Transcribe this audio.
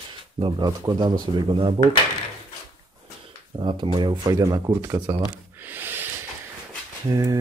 Dobra, odkładamy sobie go na bok. A to moja ufajdana kurtka cała.